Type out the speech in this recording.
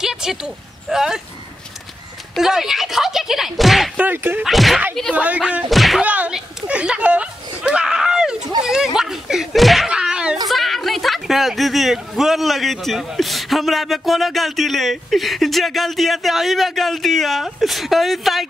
के छी तू? आई खाओ के कि नहीं? दीदी गोर लगै छी, हमरा में कोनो गलती नहीं, जे गलती है ते एही में गलती है, एही ताई।